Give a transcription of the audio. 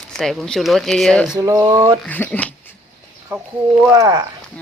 ใส่ผงชูรสเยอะ ใส่ชูรสข้าวคั่ว